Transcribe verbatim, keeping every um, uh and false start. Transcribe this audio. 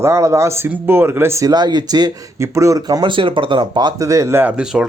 அதனால தான் சிம்பு அவர்களை சிலாகிச்சு இப்படி ஒரு கமர்ஷியல் படத்தை நான் பார்த்ததே இல்லை அப்படின்னு சொல்கிறேன்.